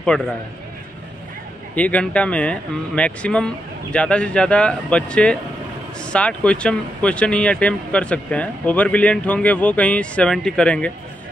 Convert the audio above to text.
पड़ रहा है। एक घंटा में मैक्सिमम ज़्यादा से ज़्यादा बच्चे 60 क्वेश्चन ही अटेम्प्ट कर सकते हैं। ओवर ब्रिलियंट होंगे वो कहीं 70 करेंगे।